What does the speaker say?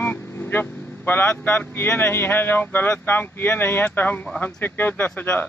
जो बलात्कार किए नहीं है, जो गलत काम किए नहीं है, तो हमसे क्यों 10,000।